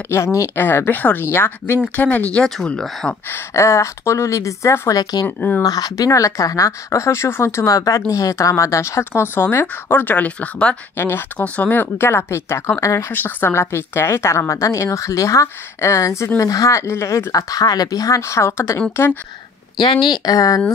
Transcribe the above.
يعني بحرية بين الكماليات واللحوم. راح تقولوا لي بزاف، ولكن حبينا ولا كرهنا، روحوا شوفوا نتوما بعد نهاية رمضان شحال تكونسوميو ورجعوا لي في الخبر. يعني راح تكونسوميو كاع la paye تاعكم. أنا ما نحبش نخسر la paye تاعي تاع رمضان، لأنه نخليها نزيد منها للعيد الأضحى، على بها نحاول قدر الإمكان يعني.